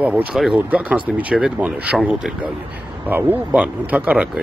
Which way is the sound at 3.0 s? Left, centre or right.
Right.